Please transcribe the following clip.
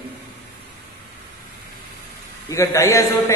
ಈಗ ಡಯಾಝೋಟೈಸ್.